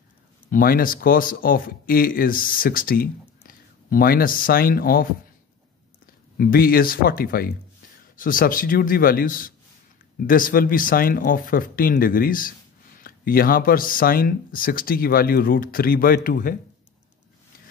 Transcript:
minus cos of A is 60 minus sine of B is 45. So substitute the values. This will be sine of 15 degrees. यहाँ पर sine 60 की value √3/2 है।